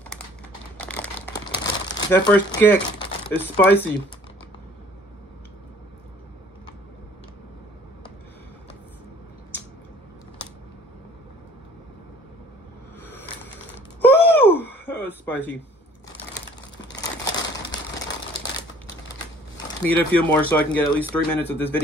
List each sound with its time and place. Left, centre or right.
0.7 s a sound: centre
1.9 s speech: centre
14.0 s wail: centre
16.3 s crumpling: left
17.2 s crumpling: centre
19.8 s speech: centre